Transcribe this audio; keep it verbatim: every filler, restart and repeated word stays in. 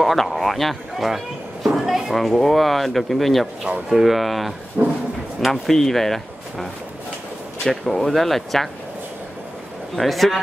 Gỗ đỏ nhá. Vâng. Vâng, gỗ được chúng tôi nhập khẩu từ Nam Phi về đây. À, chất gỗ rất là chắc. Đấy, sức.